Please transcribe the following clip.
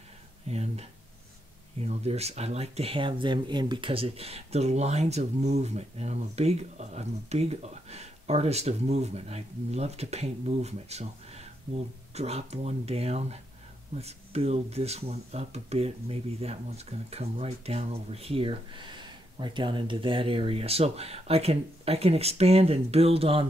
And you know, I like to have them in because the lines of movement, and I'm a big artist of movement. I love to paint movement. So we'll drop one down. Let's build this one up a bit. Maybe that one's going to come right down over here, right down into that area. So I can expand and build on.